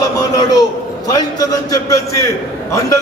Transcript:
మానాడు సాధించదని చెప్పేసి అండ.